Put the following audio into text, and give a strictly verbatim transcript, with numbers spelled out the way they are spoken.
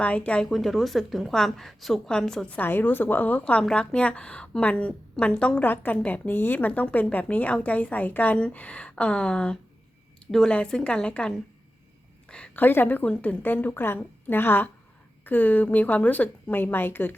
ายใจ คุณจะรู้สึกถึงความสุขความสดใส รู้สึกว่าเออความรักเนี่ยมันมันต้องรักกันแบบนี้ มันต้องเป็นแบบนี้เอาใจใส่กัน ดูแลซึ่งกันและกัน เขาจะทำให้คุณตื่นเต้นทุกครั้งนะคะ คือมีความรู้สึกใหม่ ๆ เกิด